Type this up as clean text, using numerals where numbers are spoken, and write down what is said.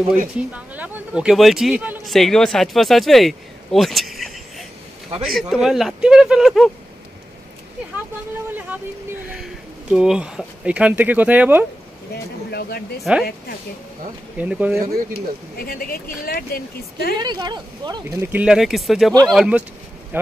বলছি ওকে, বলছি সেগুলো সাজ পাস আসবে, ও বলছে তোমার লাত্তি মেরে ফেলাবো। তো এখান থেকে কোথায় যাবো? হ্যাঁ, এখান থেকে কোথায় যাবো? এখান থেকে কিল্লার, দেন কিস্তার। এখান থেকে কিল্লার হয়ে কিস্তার যাবো। অলমোস্ট।